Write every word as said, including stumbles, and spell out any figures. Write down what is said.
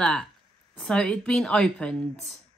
That. So it's been opened.